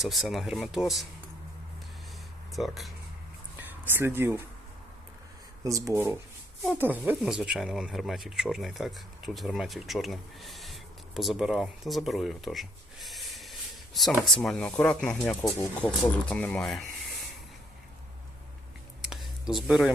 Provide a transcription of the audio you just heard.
Це все на герметоз. Так. Слідів збору. Ну, та видно, звичайно, вон герметик чорний, так? Тут герметик чорний. Тут позабирав. Та заберу його теж. Все максимально акуратно, ніякого колхозу там немає. Дозбираємо.